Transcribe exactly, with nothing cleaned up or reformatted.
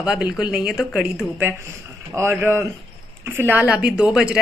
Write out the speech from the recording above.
हवा बिल्कुल नहीं है तो कड़ी धूप है। और फिलहाल अभी दो बज रहा है।